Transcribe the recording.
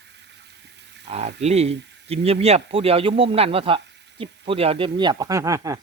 ลี่กินเงียบๆผู้เดียวอยู่มุมนั่นวะเถอะจิบผู้เดียวเงียบๆ